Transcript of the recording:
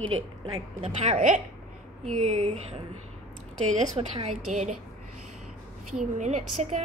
You do like the parrot. You do this, what I did a few minutes ago.